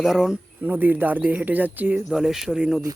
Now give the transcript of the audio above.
সাধারণ নদীর ধার দিয়ে হেঁটে যাচ্ছি, ধলেশ্বরী নদী।